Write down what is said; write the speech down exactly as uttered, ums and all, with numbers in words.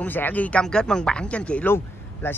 Cũng sẽ ghi cam kết văn bản cho anh chị luôn. Là.